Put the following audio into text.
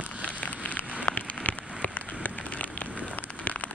(no speech)